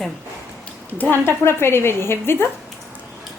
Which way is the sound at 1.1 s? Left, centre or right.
Left.